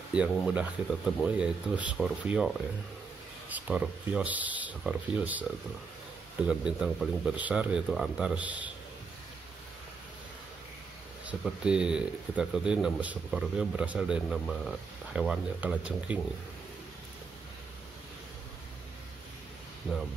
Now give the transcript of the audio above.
Yang mudah kita temui yaitu Scorpio ya. Scorpius atau dengan bintang paling besar yaitu Antares. Seperti kita ketahui, nama Scorpio berasal dari nama hewannya kalajengking. Nah,